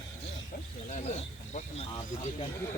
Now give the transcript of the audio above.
ఆ.